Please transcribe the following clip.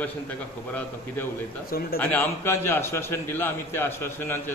भशेन ताका खबर आहा तो कितें उलयता. आनी आमकां जें आश्वासन दिलां, आमी त्या आश्वासनाचेर.